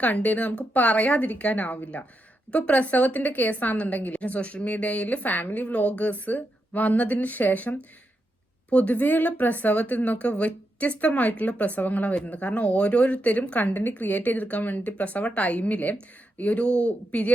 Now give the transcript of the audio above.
കണ്ടതിന് നമുക്ക് പറയാതിരിക്കാനാവില്ല. ഇപ്പോൾ പ്രസവത്തിന്റെ കേസാണെന്നുണ്ടെങ്കിൽ സോഷ്യൽ മീഡിയയിൽ ഫാമിലി വ്ളോഗേഴ്സ് വന്നതിന് ശേഷം പൊതുവെയുള്ള പ്രസവത്തിൽ നിന്നൊക്കെ വ്യത്യസ്തമായിട്ടുള്ള പ്രസവങ്ങളാണ് വരുന്നത്. കാരണം ഓരോരുത്തരും കണ്ടന്റ് ക്രിയേറ്റ് ചെയ്തെടുക്കാൻ വേണ്ടിയിട്ട് പ്രസവ ടൈമിലെ ഈ ഒരു പീരിയഡ്.